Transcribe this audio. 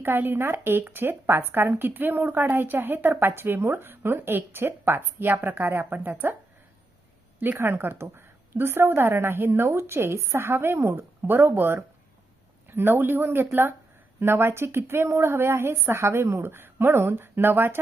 काय लिहिणार? 1/5, कारण कितवे मूळ काढायचे आहे? तर पाचवे मूळ, म्हणून 1/5 या प्रकारे आपण त्याचं लिखाण करतो. दुसरं उदाहरण आहे 9चे सहावे मूळ बरोबर 9 लिहून घेतलं. नवाचे कितवे मूळ हवे आहे? सहावे मूळ, म्हणून नवाच्या.